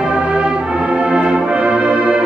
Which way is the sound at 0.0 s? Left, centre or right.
Centre.